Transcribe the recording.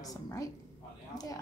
Awesome, right? Yeah.